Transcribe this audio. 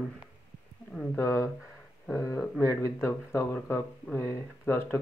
The made with the flower का plaster.